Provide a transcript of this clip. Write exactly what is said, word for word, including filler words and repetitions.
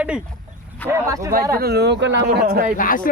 Local.